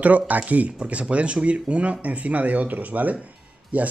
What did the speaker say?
Otro aquí, porque se pueden subir uno encima de otros, ¿vale? Y así.